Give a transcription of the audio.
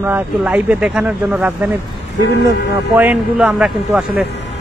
আমরা একটু লাইভে দেখানোর জন্য রাজধানীর বিভিন্ন পয়েন্টগুলো আমরা কিন্তু আসলে।